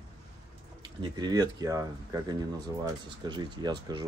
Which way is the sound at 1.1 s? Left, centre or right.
Centre.